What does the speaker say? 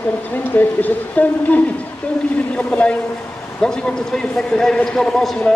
20 is het Teun Kieviet. Teun Kieviet hier op de lijn. Dan zien we op de tweede plek de rijder uit Geldermalsen.